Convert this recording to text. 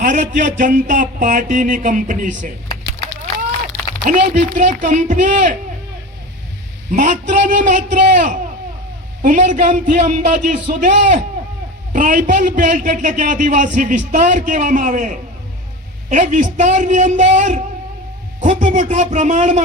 ભારતીય જનતા પાર્ટીની કંપની છે. અને મિત્ર, કંપની માત્ર ને માત્ર ઉમરગામથી અંબાજી સુધી ટ્રાઇબલ બેલ્ટ એટલે કે આદિવાસી વિસ્તાર કહેવામાં આવે, એ વિસ્તારની અંદર ખૂબ મોટા પ્રમાણમાં.